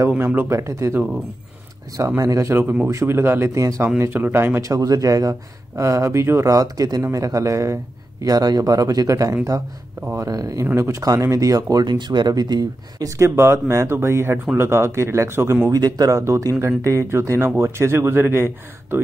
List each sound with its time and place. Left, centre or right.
0.2 s speech: right
0.5 s speech: right
2.0 s speech: right
2.6 s speech: centre
2.9 s speech: right
4.0 s speech: right
4.6 s speech: right
6.5 s speech: right
10.6 s speech: right
11.7 s speech: right
13.2 s speech: right
15.7 s speech: right